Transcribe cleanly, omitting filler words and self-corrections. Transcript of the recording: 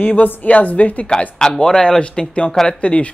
E as verticais. Agora elas têm que ter uma característica.